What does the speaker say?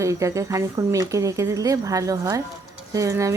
এটাকে খানিকক্ষণ মেখে রেখে দিলে ভালো হয়, সেই জন্য আমি।